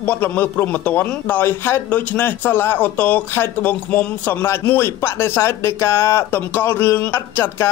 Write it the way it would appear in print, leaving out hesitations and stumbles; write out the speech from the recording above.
បទល្មើសព្រហ្មទណ្ឌដោយហេតុដូច្នេះសាលាអូតូខេត្តត្បូងឃ្មុំសម្រេច1បដិសេធដីកាតម្កល់រឿងឥតចាត់កា